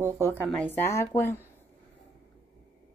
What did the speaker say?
Vou colocar mais água.